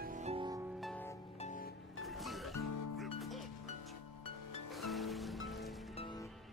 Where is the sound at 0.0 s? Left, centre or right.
Centre.